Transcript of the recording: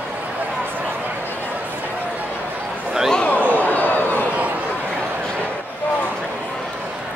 Ahí.